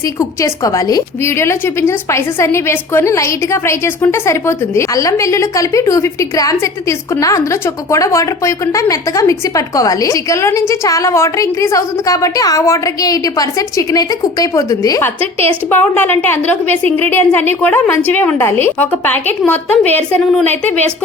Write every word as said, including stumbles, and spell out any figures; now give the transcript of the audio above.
Cook చేసుకోవాలి. వీడియోలో చూపించిన స్పైసెస్ అన్ని వేసుకొని లైట్ గా ఫ్రై చేసుకుంటే సరిపోతుంది. అల్లం వెల్లుల్లి కలిపి two fifty grams అయితే తీసుకున్నా. అందులో చుక్క కూడా వాటర్ పోయకుండా మెత్తగా మిక్సీ పట్టుకోవాలి. చికెన్ లో నుంచి చాలా వాటర్ ఇంక్రీజ్ అవుతుంది కాబట్టి ఆ వాటర్ కి eighty percent chicken అయితే కుక్ అయిపోతుంది. పచ్చడి టేస్ట్ బాగుండాలంటే అందులోకి వేసే ఇంగ్రీడియంట్స్ అన్ని కూడా మంచివే ఉండాలి. ఒక ప్యాకెట్ మొత్తం వేరుశనగ నూనె అయితే వేసుకున్నా.